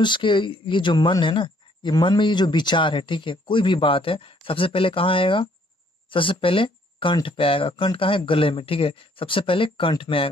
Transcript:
मनुष्य के ये जो मन है ना, ये मन में ये जो विचार है, ठीक है, कोई भी बात है, सबसे पहले कहाँ आएगा? सबसे पहले कंठ पे आएगा। कंठ कहाँ है? गले में, ठीक है, सबसे पहले कंठ में आएगा।